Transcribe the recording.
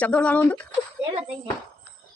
ശബ്ദമുള്ളതാണോ?